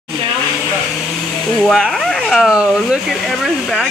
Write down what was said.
Wow, look at Emeren's back.